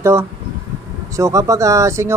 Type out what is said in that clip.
Ito. So kapag singaw.